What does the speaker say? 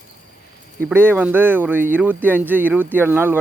இப்படியே வந்து ஒரு 25 27 நாள்.